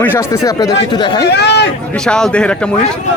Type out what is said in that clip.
মহিষ আসতেছে, আপনাদের কিছু দেখাই। বিশাল দেহের একটা মহিষ।